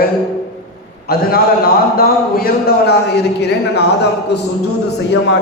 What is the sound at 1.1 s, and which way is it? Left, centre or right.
A man's voice, left.